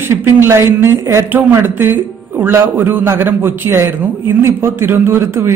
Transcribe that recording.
Shipping ലൈനിന് ഏറ്റവും അടുത്ത് ഉള്ള ഒരു നഗരം കൊച്ചിയായിരുന്നു. ഇന്നിപ്പോൾ തിരുവനന്തപുരത്ത്.